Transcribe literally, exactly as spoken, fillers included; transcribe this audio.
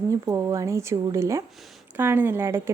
പോവുകയാണ് ഈ ചൂടിൽ. കാണുന്നില്ല ഇടയ്ക്ക്.